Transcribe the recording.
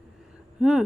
হুম।